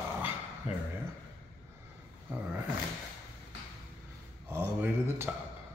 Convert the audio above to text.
Area. All right. All the way to the top.